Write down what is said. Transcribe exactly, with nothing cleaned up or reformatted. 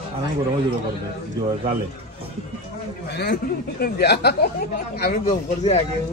আরাম গরম হয়ে যাবে করবে জালে। আমি গম করছি আগে।